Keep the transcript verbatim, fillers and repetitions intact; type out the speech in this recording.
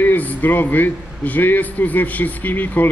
Jest zdrowy, że jest tu ze wszystkimi kolegami.